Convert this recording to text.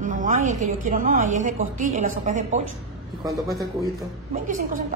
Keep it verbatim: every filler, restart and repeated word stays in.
No hay, el que yo quiero no hay, es de costilla y la sopa es de pollo. ¿Y cuánto cuesta el cubito? veinticinco centavos.